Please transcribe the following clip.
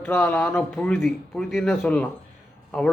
ஆன புழுதி, புழுதின்னே சொல்லலாம். அவ்வளோ.